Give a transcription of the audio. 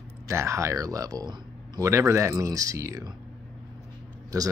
That higher level, whatever that means to you. Doesn't